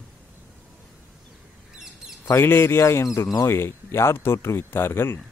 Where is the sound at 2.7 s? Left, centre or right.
Left.